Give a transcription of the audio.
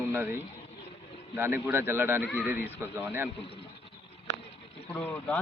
ఉన్నది, దానికి కూడా జల్లడానికి ఇదే తీసుకొద్దామని అనుకుంటున్నాం. ఇప్పుడు.